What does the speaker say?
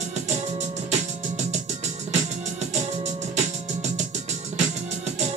(no speech)